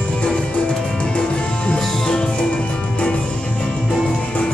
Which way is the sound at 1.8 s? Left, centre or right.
Centre.